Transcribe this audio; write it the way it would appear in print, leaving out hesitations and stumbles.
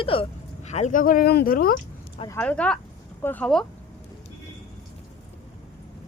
তো হালকা করে এরকম ধরবো আর হালকা করে খাবো।